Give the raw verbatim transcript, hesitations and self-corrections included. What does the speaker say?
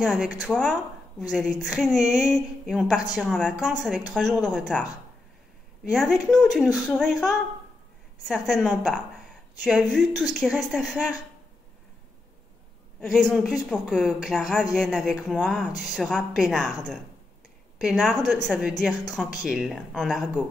Viens avec toi, vous allez traîner et on partira en vacances avec trois jours de retard. Viens avec nous, tu nous surveilleras. Certainement pas. Tu as vu tout ce qui reste à faire. Raison de plus pour que Clara vienne avec moi, tu seras peinarde. Peinarde, ça veut dire tranquille, en argot.